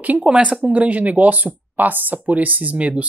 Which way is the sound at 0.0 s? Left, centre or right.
Right.